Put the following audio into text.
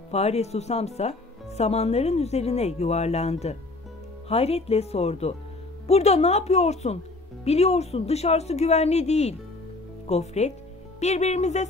Fare Susamsa samanların üzerine yuvarlandı. Hayretle sordu. Burada ne yapıyorsun? Biliyorsun dışarısı güvenli değil. Gofret, birbirimize